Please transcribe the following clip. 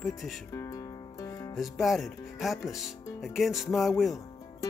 Competition has battered, hapless, against my will.